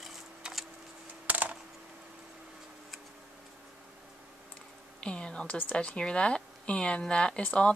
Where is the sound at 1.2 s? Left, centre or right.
Right.